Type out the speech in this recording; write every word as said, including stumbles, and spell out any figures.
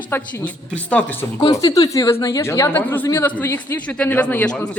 Так чи ні? Представтеся, будь ласка. Конституцію визнаєш? Я, так Я нормально спілкуюсь. зрозуміла з твоїх слів, що ти не визнаєш Я нормально.